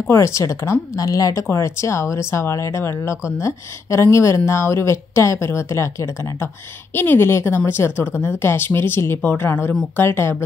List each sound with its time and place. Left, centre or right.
0.1 s speech: left
6.9 s speech: left